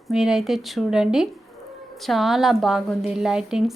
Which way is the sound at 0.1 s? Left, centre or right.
Centre.